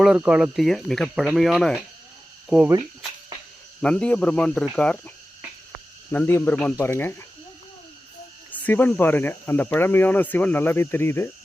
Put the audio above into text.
சோழர் காலத்திய மிக பழமையான கோவில். நந்தியம்பெருமான் இருக்கார். நந்தியம்பெருமான் பாருங்கள், சிவன் பாருங்கள். அந்த பழமையான சிவன் நல்லாவே தெரியுது.